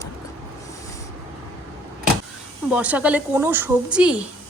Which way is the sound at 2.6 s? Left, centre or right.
Centre.